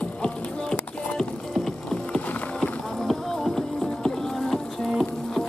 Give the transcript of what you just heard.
On your own again. I know things are gonna change.